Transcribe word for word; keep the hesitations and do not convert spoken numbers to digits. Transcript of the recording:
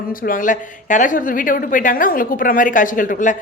அப்படின்னு சொல்லுவாங்கல்ல. யாராச்சும் ஒருத்தர் வீட்டை விட்டு போயிட்டாங்கன்னா அவங்களை கூப்பிட்ற மாதிரி காட்சிகள் இருக்குல்ல.